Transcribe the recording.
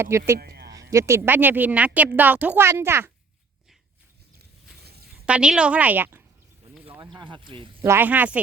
อยู่ติดบ้านยายพินนะ เก็บดอกทุกวันจ้ะ ตอนนี้โลเท่าไหร่อ่ะ ตัวนี้150 150